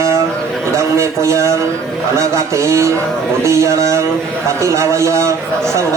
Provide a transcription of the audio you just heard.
Idaṃ me puññaṃ anāgate bodhiñāṇaṃ paṭilābhāya.